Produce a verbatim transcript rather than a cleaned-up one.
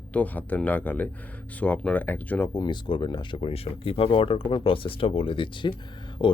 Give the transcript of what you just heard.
তো হাতের নাগালে। সো আপনারা একজন আপু মিস করবেন না আশা করি ইনশাল্লাহ। কীভাবে অর্ডার করবেন প্রসেসটা বলে দিচ্ছি। ও।